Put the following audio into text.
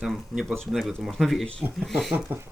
Tam niepotrzebnego, co można wieść.